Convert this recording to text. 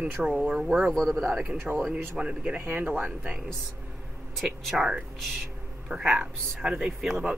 Control, or were a little bit out of control, and you just wanted to get a handle on things. Take charge, perhaps. How do they feel about